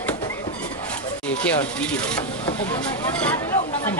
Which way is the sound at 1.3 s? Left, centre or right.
Centre.